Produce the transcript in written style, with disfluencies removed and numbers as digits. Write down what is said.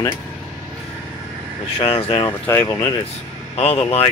It shines down on the table, and it is all the light.